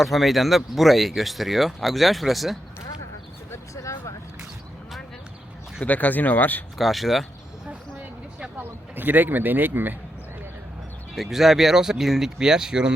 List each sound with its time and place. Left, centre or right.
0.0 s speech: centre
3.5 s a sound: left
5.8 s speech: left
6.7 s speech: centre
7.7 s a sound: centre
9.0 s speech: right
11.1 s speech: centre